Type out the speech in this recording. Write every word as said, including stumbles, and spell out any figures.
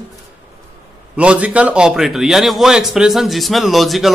Logical operator, यानी वो expression जिसमें लॉजिकल।